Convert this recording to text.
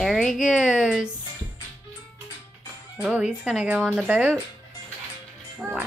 There he goes. Oh, he's gonna go on the boat. Wow.